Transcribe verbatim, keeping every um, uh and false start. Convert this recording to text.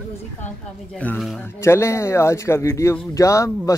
रोजी कहाँ कहाँ में जाएगी। हाँ, चलें आज का वीडियो जहाँ।